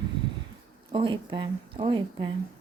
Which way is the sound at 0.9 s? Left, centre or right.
Right.